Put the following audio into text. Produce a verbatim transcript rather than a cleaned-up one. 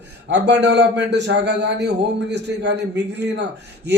Urban development శాఖ కానీ, home ministry కానీ, మిగిలిన.